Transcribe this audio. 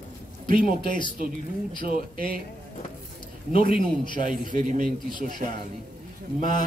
Primo testo di Lucio è non rinuncia ai riferimenti sociali, ma